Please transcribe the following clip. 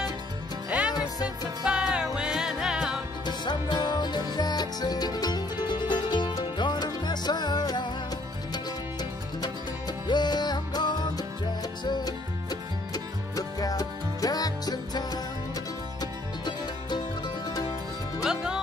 Ever since the fire went out. So I'm going to Jackson, gonna mess around. Yeah, I'm going to Jackson. Look out, Jackson Town. Well,